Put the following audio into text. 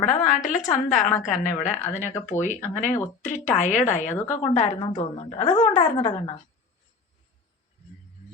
നമ്മുടെ നാട്ടിലെ ചന്ത കണക്ക് തന്നെ ഇവിടെ. അതിനൊക്കെ പോയി അങ്ങനെ ഒത്തിരി ടയേർഡായി. അതൊക്കെ കൊണ്ടായിരുന്നെന്ന് തോന്നുന്നുണ്ട്. അതൊക്കെ കൊണ്ടായിരുന്നടാ കണ്ണാ.